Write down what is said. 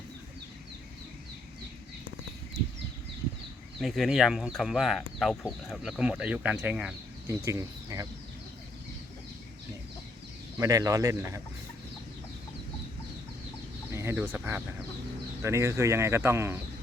นี่คือนิยามของคำว่าเตาผุนะครับ แล้วก็หมดอายุการใช้งานจริง ๆ นะครับ นี่ ไม่ได้ล้อเล่นนะครับ นี่ให้ดูสภาพนะครับ ตัวนี้ก็คือยังไงก็ต้อง